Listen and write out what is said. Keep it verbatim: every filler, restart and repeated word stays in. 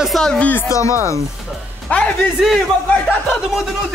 Essa vista, mano. Aí, vizinho, vou cortar todo mundo no